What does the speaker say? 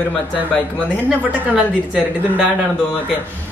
ഒരു മച്ചാൻ ബൈക്ക് വന്ന് എന്നെ എവിടെ കണ്ടാലും തിരിച്ചറിയുണ്ട്, ഇത് ഉണ്ടായിട്ടാണെന്ന് തോന്നുന്നൊക്കെ.